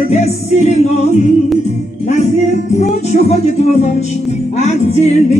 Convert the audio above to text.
Бессилен он, прочь уходит в ночь отдельный.